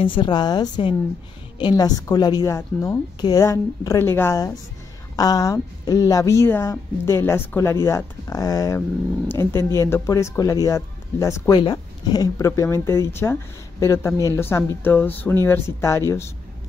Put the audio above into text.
Encerradas en la escolaridad, ¿no? Quedan relegadas a la vida de la escolaridad, entendiendo por escolaridad la escuela, propiamente dicha, pero también los ámbitos universitarios.